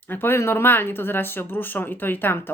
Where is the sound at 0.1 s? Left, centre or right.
Left.